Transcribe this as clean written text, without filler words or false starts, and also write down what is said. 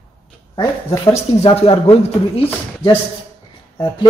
Right? The first thing that we are going to do is just place.